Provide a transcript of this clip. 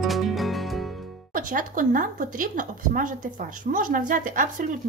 Спочатку нам потрібно обсмажити фарш. Можна взяти абсолютно